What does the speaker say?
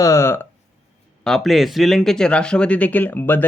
आपले श्रीलंकेचे राष्ट्रपती देखील बदल.